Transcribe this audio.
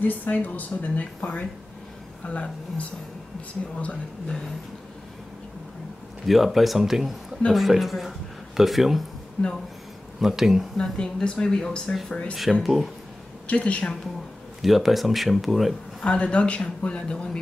This side also, the neck part, a lot inside. You see also the Do you apply something? No, I never. Perfume? No. Nothing. Nothing. That's why we observe first. Shampoo? Just the shampoo. Do you apply some shampoo, right? The dog shampoo, the one we